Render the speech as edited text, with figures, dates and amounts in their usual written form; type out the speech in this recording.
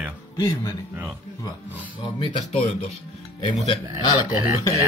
Biisi meni. Joo. Hyvä. No, mitäs toi on tossa? Ei muuten LK hyvä.